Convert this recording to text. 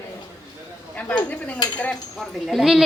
ഞാൻ പറഞ്ഞപ്പോ നിങ്ങൾ ഇത്ര പുറത്തില്ല. ഇല്ലില്ല.